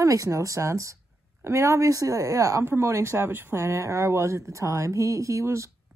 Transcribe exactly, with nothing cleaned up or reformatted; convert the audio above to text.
That makes no sense. I mean, obviously, like, yeah, I'm promoting Savage Planet, or I was at the time. He, he was.